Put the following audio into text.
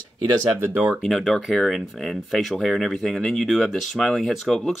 He does have the dark, you know, dark hair and facial hair and everything. And then you do have the smiling head sculpt. Looks